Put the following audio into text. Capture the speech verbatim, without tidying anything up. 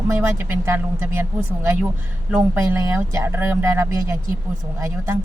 ไม่ว่าจะเป็นการลงทะเบียนผู้สูงอายุลงไปแล้วจะเริ่มได้รับเบี้ยยังชีพผู้สูงอายุตั้ง